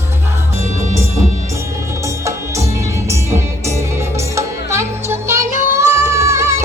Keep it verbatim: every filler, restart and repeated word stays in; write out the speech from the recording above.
কাঁদছো কেন?